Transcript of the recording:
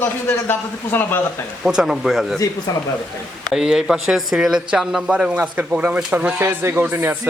দর্শক, এটার দাম হচ্ছে 95,000 টাকা। 95,000। জি, 95,000 টাকা। এই পাশে সিরিয়ালের 4 নাম্বার এবং আজকের প্রোগ্রামের সর্বশেষ যে গরুটি নিয়ে আসছে।